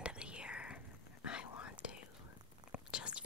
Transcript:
End of the year, I want to just.